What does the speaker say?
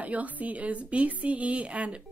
You'll see is BCE and